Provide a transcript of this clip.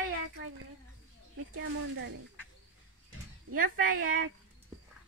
Fejek, vagy mi? Mit kell mondani? Ja, fejek!